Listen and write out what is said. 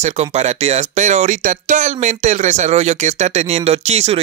Hacer comparativas, pero ahorita actualmente el desarrollo que está teniendo Chizuru.